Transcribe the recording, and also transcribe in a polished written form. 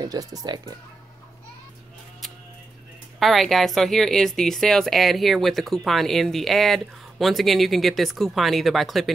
In just a second. All right, guys, so here is the sales ad here with the coupon in the ad. Once again, you can get this coupon either by clipping